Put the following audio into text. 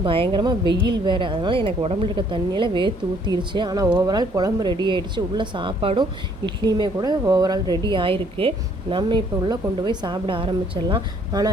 பயங்கரமாக வெயில் வேறு, அதனால் எனக்கு உடம்புல இருக்க தண்ணியெல்லாம் வேர்த்து ஊற்றிருச்சு. ஆனால் ஓவரால் குழம்பு ரெடி ஆகிடுச்சு. உள்ள சாப்பாடும் இட்லியுமே கூட ஓவரால் ரெடி ஆயிருக்கு. நம்ம இப்போ உள்ளே கொண்டு போய் சாப்பிட ஆரம்பிச்சிடலாம். ஆனால்.